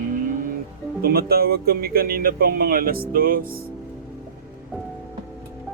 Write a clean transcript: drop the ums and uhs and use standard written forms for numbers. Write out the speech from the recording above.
Tumatawag kami kanina pang mga 2:00.